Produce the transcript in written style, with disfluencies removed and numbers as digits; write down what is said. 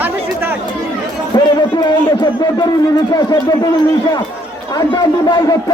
পরবর্তী রাউন্ডে শব্দতরি নিমিষা, শব্দতরি নিমিষা আড্ডা বাইক।